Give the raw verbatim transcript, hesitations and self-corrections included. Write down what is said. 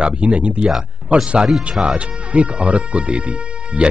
भी नहीं दिया और सारी छाछ एक औरत को दे दी।